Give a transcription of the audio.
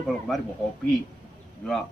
Kalau kemarin bawa kopi, ya.